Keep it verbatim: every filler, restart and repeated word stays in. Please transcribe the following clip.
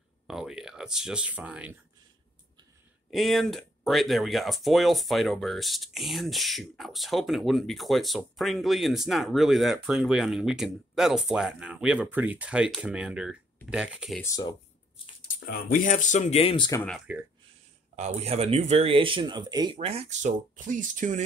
Oh yeah, that's just fine. And right there, we got a foil Phytoburst. And shoot, I was hoping it wouldn't be quite so pringly, and it's not really that pringly. I mean, we can, that'll flatten out. We have a pretty tight Commander deck case, so um, we have some games coming up here. Uh, we have a new variation of eight rack, so please tune in.